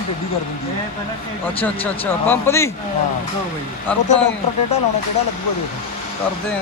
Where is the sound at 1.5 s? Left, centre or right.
Centre.